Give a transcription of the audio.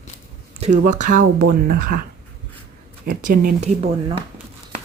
ถือว่าเข้าบนนะคะ แอดจะเน้นที่บนเนาะ